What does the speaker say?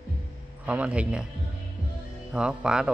Khóa màn hình này. Đó, khóa rồi.